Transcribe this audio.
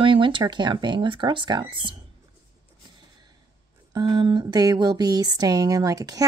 Going winter camping with Girl Scouts. They will be staying in like a